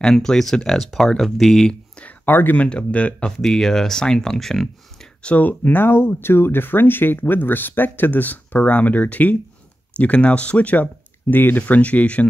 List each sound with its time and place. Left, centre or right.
0.0 s speech: centre
2.0 s speech: left
3.3 s speech: centre
5.3 s speech: left